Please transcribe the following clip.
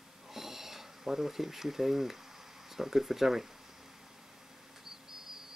Oh, why do I keep shooting? It's not good for Jammy.